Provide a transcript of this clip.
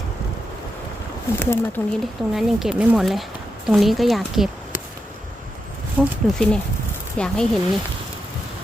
เพื่อนๆมาตรงนี้ดิ ตรงนั้นยังเก็บไม่หมดเลย ตรงนี้ก็อยากเก็บ โอ้ดูสิเนี่ย อยากให้เห็นนี่